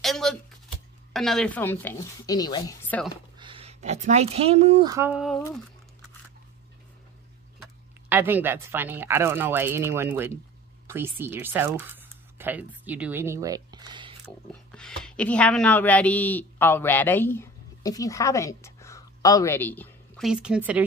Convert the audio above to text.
And look, another foam thing. Anyway, so that's my Temu haul. I think that's funny. I don't know why anyone would please see yourself, because you do anyway. If you haven't already, please consider